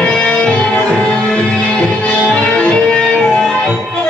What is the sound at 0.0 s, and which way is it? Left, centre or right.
Music, centre.